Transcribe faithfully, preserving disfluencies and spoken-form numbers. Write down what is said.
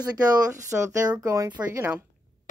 Ago, so they're going for, you know,